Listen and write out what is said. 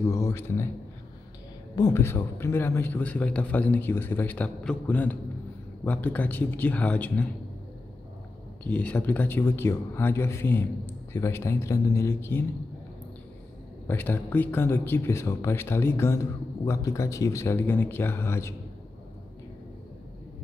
Gosta, né? Bom, pessoal, primeiramente o que você vai estar fazendo aqui, você vai estar procurando o aplicativo de rádio, né? Que esse aplicativo aqui, ó, Rádio FM. Você vai estar entrando nele aqui, né? Vai estar clicando aqui, pessoal, para estar ligando o aplicativo. Você vai ligando aqui a rádio.